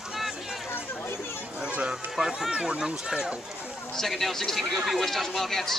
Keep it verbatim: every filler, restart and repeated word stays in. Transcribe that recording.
That's a five foot four nose tackle. Second down, sixteen to go for your West Johnson Wildcats.